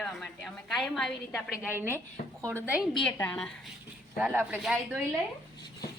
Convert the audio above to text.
માટે અમે કાયમ આવી રીતે આપણે ગાયને ખોળ દઈ બે ટાણા. ચાલો, આપણે ગાય દોઈ લઈએ.